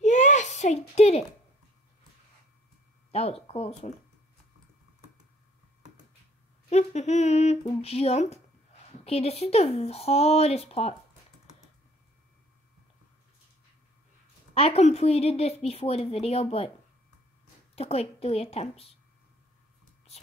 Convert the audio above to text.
Yes, I did it. That was a close one. Jump. Okay, this is the hardest part. I completed this before the video, but it took like 3 attempts.